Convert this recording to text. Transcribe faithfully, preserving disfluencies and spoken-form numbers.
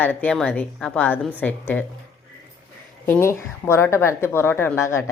പരത്തിയാൽ മതി. അപ്പോൾ അതും സെറ്റ്. ഇനി പൊറോട്ട പരത്തി പൊറോട്ട ഉണ്ടാക്കട്ടെ.